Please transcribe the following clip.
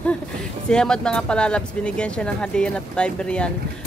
Si Hamad, mga palalabs, binigyan siya ng hadiah na 5 riyal.